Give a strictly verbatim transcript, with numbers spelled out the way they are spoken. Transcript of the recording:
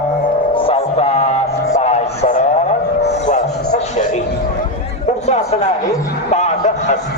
सावकाश पाय सरळ, स्वस्थ शरीर. पुढचं आसन आहे पादहस्त.